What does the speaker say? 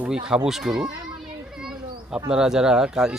খুবই খাবুস গরু। আপনারা যারা